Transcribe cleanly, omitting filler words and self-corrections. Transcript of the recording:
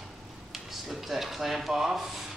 Slip that clamp off.